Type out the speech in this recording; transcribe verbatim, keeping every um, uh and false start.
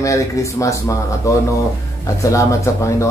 Merry Christmas mga katono at salamat sa Panginoon.